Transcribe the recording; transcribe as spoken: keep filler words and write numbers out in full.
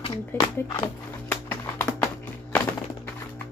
And pick, pick, pick.